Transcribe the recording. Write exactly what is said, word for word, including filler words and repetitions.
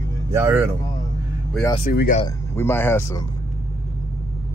Y'all heard him. But y'all see, we got, we might have some.